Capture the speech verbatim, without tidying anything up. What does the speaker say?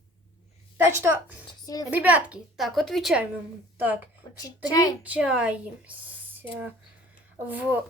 Так что, ребятки, так, отвечаем ему. Так, встречаемся в.